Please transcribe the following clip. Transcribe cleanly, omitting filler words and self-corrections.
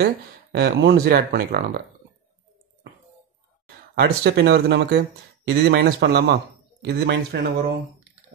3 0 add பண்ணிக்கலாம் நம்ம. அடுத்த ஸ்டெப் என்ன வருது நமக்கு? இது மைனஸ் பண்ணலாமா? இது மைனஸ் பண்ண என்ன வரும்?